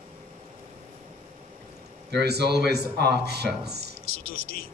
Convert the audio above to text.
There is always options. Sú tu vždy.